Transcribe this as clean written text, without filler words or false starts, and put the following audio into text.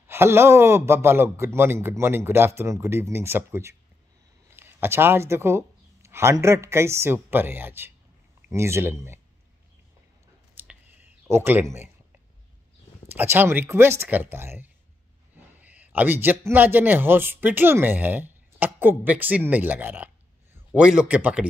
Hello बब्बा लोग, good morning, good morning, good afternoon, good evening, सब कुछ अच्छा। आज देखो, 100 केस से ऊपर है आज न्यूजीलैंड में, ऑकलैंड में। अच्छा, हम रिक्वेस्ट करता है, अभी जितना जने हॉस्पिटल में है, अक्को वैक्सीन नहीं लगा रहा, वही लोग के पकड़ी।